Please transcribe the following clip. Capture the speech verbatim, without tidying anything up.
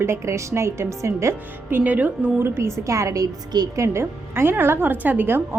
Decoration items ഉണ്ട്. പിന്നെ ഒരു നൂറ് പീസ് കാരഡേറ്റ്സ് കേക്ക് ഉണ്ട്. അങ്ങനെയുള്ള കുറച്ചധികം.